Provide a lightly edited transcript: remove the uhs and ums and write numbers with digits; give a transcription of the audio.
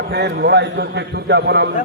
লড়াই চলছে ঠুকিয়া বনাম।